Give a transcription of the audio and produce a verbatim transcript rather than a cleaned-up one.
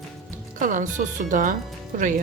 Kalan sosu da buraya.